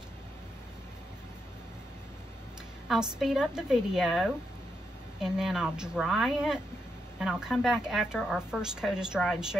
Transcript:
I'll speed up the video and then I'll dry it, and I'll come back after our first coat is dry and show